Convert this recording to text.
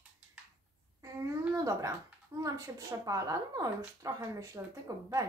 No dobra, nam się przepala. No już trochę myślę, tego będzie.